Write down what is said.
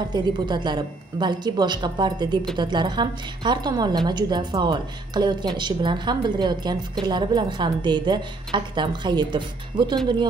Partiya deputatlari, balki boshqa partiya deputatlari ham har tomonlama juda faol, qilayotgan ishi bilan ham, bildirayotgan fikrlari bilan ham, deydi Aktam Hayitov. Butun dunyo.